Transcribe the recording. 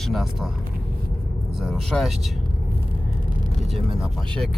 13:06. Jedziemy na pasiekę.